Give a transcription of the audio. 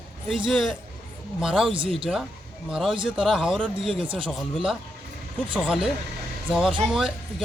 এই যে মারা হয়েছে, এটা মারা হয়েছে, তারা হাওরের দিকে গেছে সকালবেলা, খুব সকালে যাওয়ার সময়।